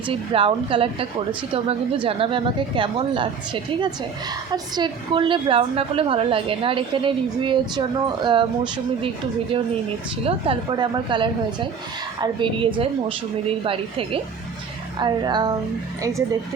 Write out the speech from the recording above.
যে ব্রাউন কালারটা করেছি, তোমরা কিন্তু জানাবে আমাকে কেমন লাগছে, ঠিক আছে? আর স্ট্রেট করলে ব্রাউন না করলে ভালো লাগে না। আর এখানে রিভিউয়ের জন্য মৌসুমিদি একটু ভিডিও নিয়ে নিচ্ছিলো। তারপরে আমার কালার হয়ে যায় আর বেরিয়ে যায় মৌসুমিদির বাড়ি থেকে। আর এই যে দেখতে।